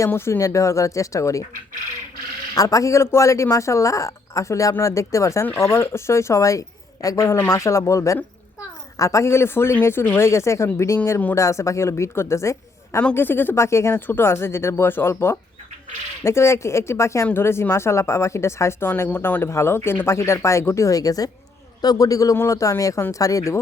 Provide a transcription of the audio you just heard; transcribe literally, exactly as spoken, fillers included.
মুসুরি net ব্যবহার করার চেষ্টা করি। আর পাখিগুলোর কোয়ালিটি মাশাল্লাহ আসলে আপনারা দেখতে পাচ্ছেন, অবশ্যই সবাই একবার হলো মাশাল্লাহ বলবেন। আর পাখিগুলি ফুললি মেচুর হয়ে গেছে, এখন ব্রিডিংয়ের মুডে আছে, পাখিগুলো বিট করতেছে। এবং কিছু কিছু পাখি এখানে ছোটো আছে যেটার বয়স অল্প। দেখতে পাই একটি একটি পাখি আমি ধরেছি, মাশাল্লাহ পাখিটার সাইজ তো অনেক মোটামুটি ভালো, কিন্তু পাখিটার পায়ে গুটি হয়ে গেছে। তো গুটিগুলো মূলত আমি এখন ছাড়িয়ে দিব।